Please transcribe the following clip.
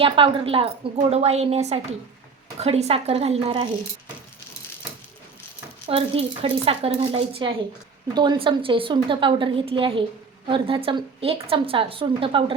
या पावडरला गोडवा येण्यासाठी खडी साखर घालणार आहे. अर्धी खडी साखर घालायची आहे. 2 चमचे सुंठ पावडर घेतली आहे. 1 चमचा सुंठ पावडर.